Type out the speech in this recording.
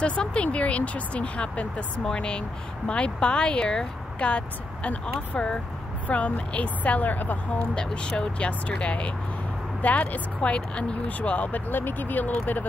So something very interesting happened this morning. My buyer got an offer from a seller of a home that we showed yesterday. That is quite unusual, but let me give you a little bit of a